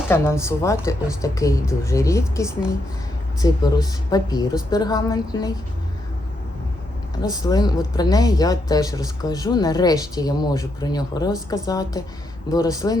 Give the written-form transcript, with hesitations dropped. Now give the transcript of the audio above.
Анонсувати ось такий дуже рідкісний циперус папірус пергаментний рослин. От про неї я теж розкажу. Нарешті я можу про нього розказати, бо рослина.